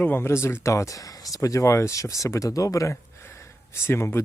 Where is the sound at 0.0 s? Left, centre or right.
Left.